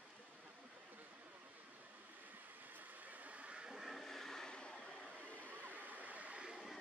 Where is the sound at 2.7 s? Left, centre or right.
Right.